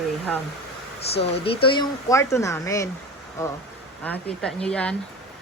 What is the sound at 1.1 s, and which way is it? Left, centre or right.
Speech, left.